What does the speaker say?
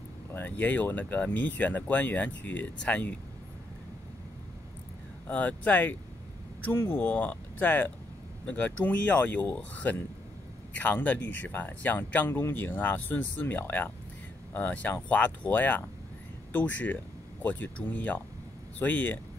也有那个民选的官员去参与。在中国，在那个中医药有很长的历史发展，像张仲景啊、孙思邈呀，像华佗呀，都是过去中医药，所以。